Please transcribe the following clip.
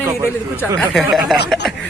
Ida lilu kuchanga.